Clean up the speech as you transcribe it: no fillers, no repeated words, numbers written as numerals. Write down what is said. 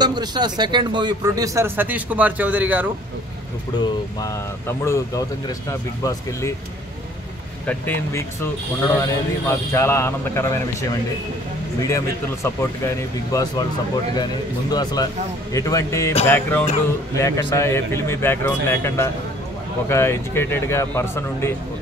Gautam Krishna second movie producer Satish Kumar Chowdary గారు. ఇప్పుడు మా తమ్ముడు గౌతమ్ కృష్ణ బిగ్ బాస్కి వెళ్ళి 13 వీక్స్ ఉండడం అనేది మాకు చాలా ఆనందకరమైన విషయం అండి. మీడియా మిత్రుల సపోర్ట్ కానీ, బిగ్ బాస్ వాళ్ళ సపోర్ట్ కానీ, ముందు అసలు ఎటువంటి బ్యాక్గ్రౌండ్ లేకుండా, ఏ ఫిల్మీ బ్యాక్గ్రౌండ్ లేకుండా ఒక ఎడ్యుకేటెడ్గా పర్సన్ ఉండి.